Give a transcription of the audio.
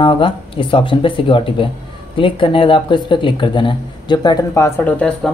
होगा इस ऑप्शन पे, सिक्योरिटी पे क्लिक करने के बाद आपको इस पर क्लिक कर देना है। जो पैटर्न पासवर्ड होता है उसको हम